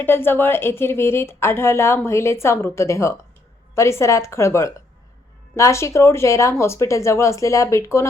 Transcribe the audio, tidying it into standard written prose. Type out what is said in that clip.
हॉस्पिटलजवळ येथील विहिरीत आढळला महिलेचा मृतदेह, परिसरात खळबळ. नाशिक रोड जयराम हॉस्पिटलजवळ असलेल्या बिटको.